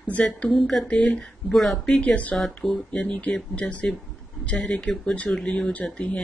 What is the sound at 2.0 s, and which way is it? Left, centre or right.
Speech, left.